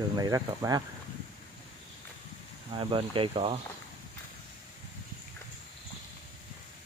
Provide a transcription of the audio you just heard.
Đường này rất là mát, hai bên cây cỏ.